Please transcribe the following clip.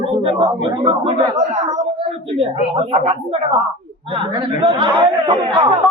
40,000 వచ్చింది. కట్టాల్సిందే కదా.